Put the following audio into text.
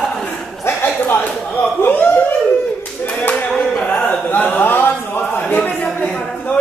Ahí te va, ahí te va. No, no, está bien, está bien.